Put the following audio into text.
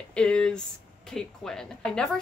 Is Kate Quinn. I never